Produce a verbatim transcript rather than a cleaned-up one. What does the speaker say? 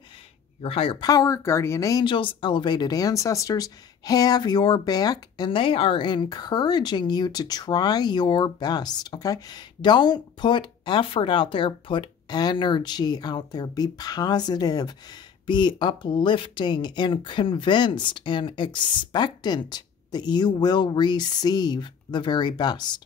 Your higher power, guardian angels, elevated ancestors have your back, and they are encouraging you to try your best, okay? Don't put effort out there, put energy out there. Be positive, be uplifting and convinced and expectant that you will receive the very best.